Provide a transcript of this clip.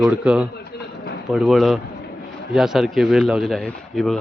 दोडकं, पडवळं यासारखे वेल लावलेले आहेत. हे बघा.